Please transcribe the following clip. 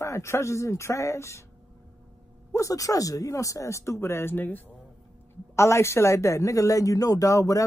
Find treasures in trash? What's a treasure? You know what I'm saying? Stupid ass niggas. I like shit like that. Nigga letting you know, dog, whatever.